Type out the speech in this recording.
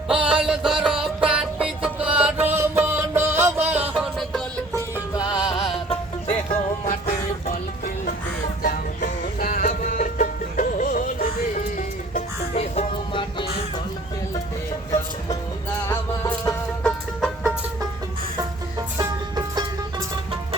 বল ধরো, প্র্যাকটিস করো, মনমোহন গোলকিপার। দেহ মাঠে বল খেলতে যাও মন আমার, মন রে। দেহ মাঠে বল খেলতে যাও মন আমার।